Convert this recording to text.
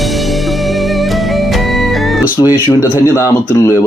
ക്രിസ്തുയേശുവിന്റെ ധന്യനാമത്തിൽ.